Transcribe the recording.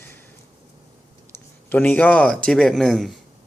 ตัวนี้ก็ G break 1